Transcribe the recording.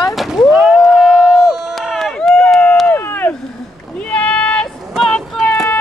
Oh my God! Yes, Buckland!